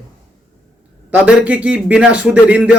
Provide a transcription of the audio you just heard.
তাদেরকে কি বিনা সুদে ঋণ দেওয়া?